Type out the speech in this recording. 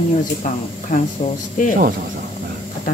4時間乾燥してそうそうそう。固